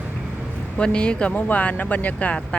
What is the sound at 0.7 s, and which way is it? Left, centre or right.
Speech, centre.